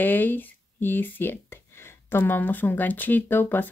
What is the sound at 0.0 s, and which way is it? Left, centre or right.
Speech, left.